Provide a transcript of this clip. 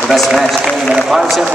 The best match came in a 5-set.